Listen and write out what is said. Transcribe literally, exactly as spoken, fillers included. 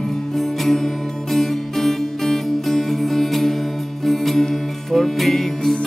For pigs.